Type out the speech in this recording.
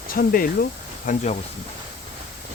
1000대 1로 관주하고 있습니다.